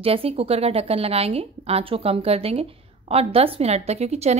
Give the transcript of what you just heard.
जैसे ही कुकर का ढक्कन लगाएंगे आंच को कम कर देंगे और 10 मिनट तक, क्योंकि चने